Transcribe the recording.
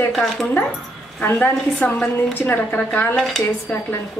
కాకుండా అందానికి సంబంధించిన రకరకాల ఫేస్ ప్యాక్లను.